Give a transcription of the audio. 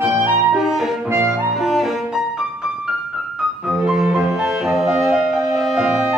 (no speech)